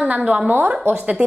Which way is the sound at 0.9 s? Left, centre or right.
Centre.